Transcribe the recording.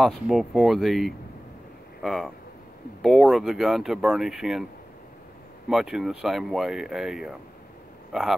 Possible for the bore of the gun to burnish in much in the same way a high